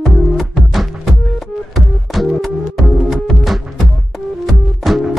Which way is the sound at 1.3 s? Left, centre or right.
Centre.